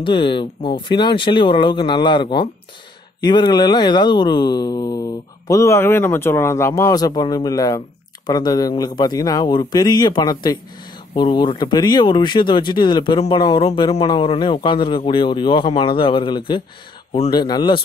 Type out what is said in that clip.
Financially ஓரளவுக்கு நல்லா இருக்கும். இவர்களெல்லாம் ஏதாவது ஒரு பொதுவாகவே நம்ம சொல்லலாம், அந்த அமாவாசை பௌர்ணமியில் பிறந்தது உங்களுக்கு பார்த்தீங்கன்னா ஒரு பெரிய பணத்தை ஒரு பெரிய ஒரு விஷயத்தை வச்சுட்டு இதில் பெரும்பணம் வரும் பெரும்பணம் வரும்னே உட்கார்ந்துருக்கக்கூடிய ஒரு யோகமானது அவர்களுக்கு உண்டு. நல்ல.